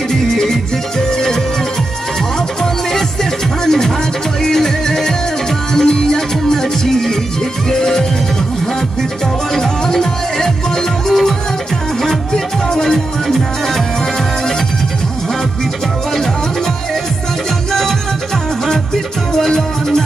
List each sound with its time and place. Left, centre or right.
0.1 s music: centre
3.6 s music: centre
9.6 s music: centre
12.7 s music: centre
19.3 s music: centre